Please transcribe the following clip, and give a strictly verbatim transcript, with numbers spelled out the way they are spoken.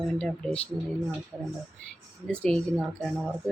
എന്റെ അപ്ഡേഷൻ അറിയുന്ന ആൾക്കാരുണ്ടാവും, എന്നെ സ്നേഹിക്കുന്ന ആൾക്കാരുണ്ടാവും. അവർക്ക്.